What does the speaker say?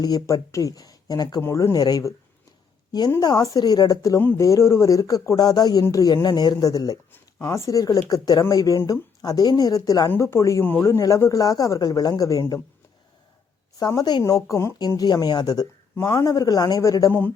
பற்றி எனக்கு முழு நிறைவு. எந்த ஆசிரியரிடத்திலும் வேறொருவர் இருக்கக்கூடாதா என்று எண்ண நேர்ந்ததில்லை. ஆசிரியர்களுக்கு திறமை வேண்டும். அதே நேரத்தில் அன்பு பொழியும் முழு நிலவுகளாக அவர்கள் விளங்க வேண்டும். சமதை நோக்கும் இன்றியமையாதது. மாணவர்கள் அனைவரிடமும்.